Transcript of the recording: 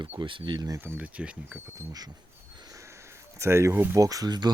В когось вільний там, де техніка, тому що це його бокс ось до.